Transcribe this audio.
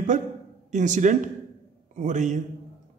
पर इंसिडेंट हो रही है।